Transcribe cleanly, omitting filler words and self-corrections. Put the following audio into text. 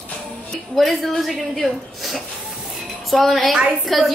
What is the loser going to do? Swallow an egg? Because